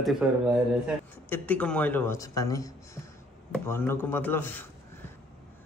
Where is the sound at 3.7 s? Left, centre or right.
Centre.